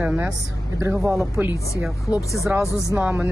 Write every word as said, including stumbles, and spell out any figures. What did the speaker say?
Н С, відреагувала поліція. Хлопці зразу з нами.